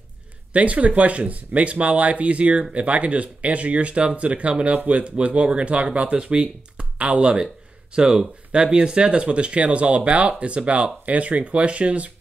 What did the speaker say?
Thanks for the questions. Makes my life easier. If I can just answer your stuff instead of coming up with what we're going to talk about this week, I love it. So that being said, that's what this channel is all about. It's about answering questions.